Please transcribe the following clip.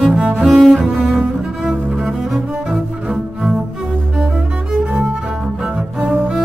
(no speech)